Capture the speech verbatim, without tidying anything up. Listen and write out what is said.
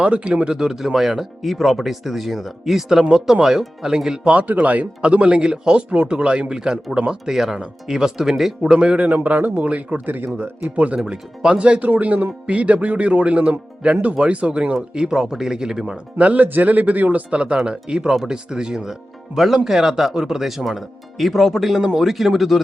ആറ് കിലോമീറ്റർ ദൂരത്തിലുമായാണ് ഈ പ്രോപ്പർട്ടി സ്ഥിതി ചെയ്യുന്നത്. ഈ സ്ഥലം മൊത്തമായോ അല്ലെങ്കിൽ പാർട്ടുകളായും അതുമല്ലെങ്കിൽ ഹൗസ് പ്ലോട്ടുകളായും വിൽക്കാൻ ഉടമ തയ്യാറാണ്. ഈ വസ്തുവിന്റെ ഉടമയുടെ നമ്പറാണ് മുകളിൽ കൊടുത്തിരിക്കുന്നത്. ഇപ്പോൾ തന്നെ വിളിക്കൂ. പഞ്ചായത്ത് റോഡിൽ നിന്നും P W D റോഡിൽ നിന്നും രണ്ട് വഴി സൗകര്യങ്ങൾ ഈ പ്രോപ്പർട്ടിയിലേക്ക് ലഭ്യമാണ്. നല്ല ജലലഭ്യതയുള്ള സ്ഥലത്താണ് ഈ പ്രോപ്പർട്ടി സ്ഥിതി ചെയ്യുന്നത്. വെള്ളം കയറാത്ത ഒരു പ്രദേശമാണിത്. ഈ പ്രോപ്പർട്ടിയിൽ നിന്നും ഒരു കിലോമീറ്റർ ദൂരത്തിൽ.